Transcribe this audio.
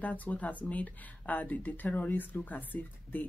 That's what has made the terrorists look as if they